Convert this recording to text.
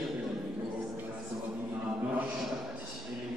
Großer Preis von Wiener Neustadt.